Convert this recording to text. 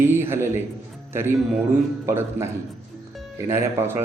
हलले तरी मोडून पडत नाही. येणाऱ्या पावसाळ्यात.